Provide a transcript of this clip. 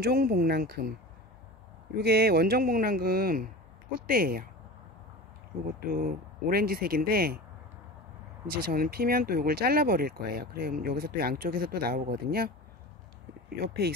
원종복랑금, 이게 원종복랑금 꽃대예요. 이것도 오렌지색인데 이제 저는 피면 또 이걸 잘라 버릴 거예요. 그럼 여기서 또 양쪽에서 또 나오거든요. 옆에.